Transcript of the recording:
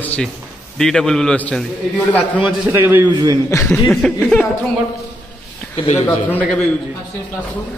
ବସିଛି, ଦିଟା ବୁଲବୁଲ ବସିଛନ୍ତି। ଏଇଠି ଗୋଟେ ବାଥରୁମ୍ ଅଛି, ସେଟା କେବେ ୟୁଜ୍ ହୁଏନି। ବାଥରୁମ୍ ବଟ୍ କେବେ ବାଥରୁମଟା କେବେ ୟୁଜ୍ ହୁଏନି। Classroom.